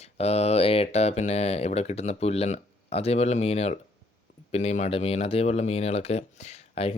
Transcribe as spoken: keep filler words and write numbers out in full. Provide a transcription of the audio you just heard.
ഏട്ട, പിന്നെ ഇവിടെ കിട്ടുന്ന പുല്ലൻ, അതേപോലുള്ള മീനുകൾ, പിന്നെ ഈ മടമീൻ, അതേപോലുള്ള മീനുകളൊക്കെ ആയിരിക്കും.